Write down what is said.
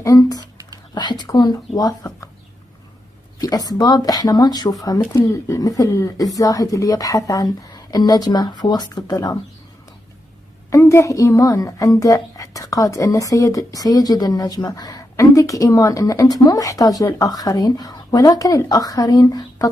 أنت راح تكون واثق في أسباب إحنا ما نشوفها، مثل الزاهد اللي يبحث عن النجمة في وسط الظلام. عنده إيمان، عنده اعتقاد أنه سيجد النجمة. عندك إيمان أن أنت مو محتاج للآخرين، ولكن الآخرين.